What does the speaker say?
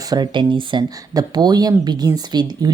Alfred Tennyson. The poem begins with